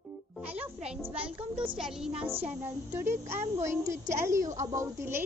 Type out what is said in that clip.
Hello friends, welcome to Stelina's channel. Today I am going to tell you about the